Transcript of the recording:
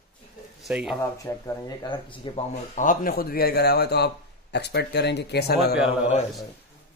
सही है। अब आप चेक करें, ये अगर किसी के पाँव में आपने खुद वियर करा हुआ है तो आप एक्सपेक्ट करें कि कैसा लग रहा है।